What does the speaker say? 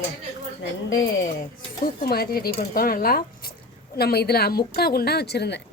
நண்டு சூப்பு மாதிரி ரெடி பண்ணிட்டோம். நல்லா நம்ம இதில் முக்கா குண்டா வச்சுருந்தேன்.